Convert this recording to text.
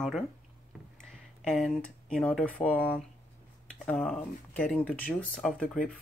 And in order for getting the juice of the grapefruit.